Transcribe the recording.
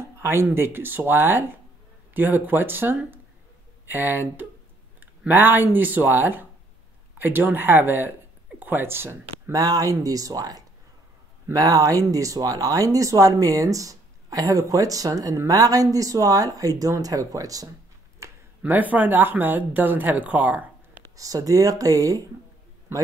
عندك سؤال؟ Do you have a question? And ما عندي سؤال. I don't have a question. ما عندي سؤال. ما عندي سؤال. عندي سؤال means I have a question, and ما عندي سؤال, I don't have a question. My friend Ahmed doesn't have a car. صديقي. My